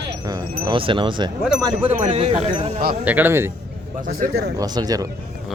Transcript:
నమస్తే నమస్తే. ఎక్కడ మీది? వసల చెరువు.